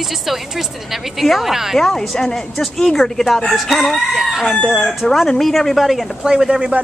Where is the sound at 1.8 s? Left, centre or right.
Centre.